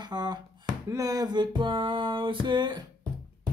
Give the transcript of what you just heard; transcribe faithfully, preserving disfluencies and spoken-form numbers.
Lève-toi aussi.